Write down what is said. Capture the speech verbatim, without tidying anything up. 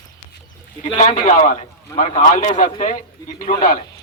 ఇట్లాంటివి కావాలి మనకు. హాలిడేస్ వస్తే ఇట్లుండాలి.